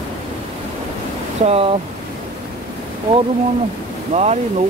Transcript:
자, 얼음은 많이 녹.